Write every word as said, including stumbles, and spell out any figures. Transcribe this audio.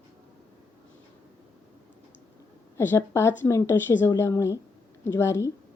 अशा पाच मिनटं शिजवल्यामुळे ज्वारी.